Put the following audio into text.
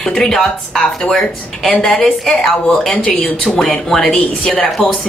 With 3 dots afterwards. And that is it. I will enter you to win one of these. Yeah, that I post.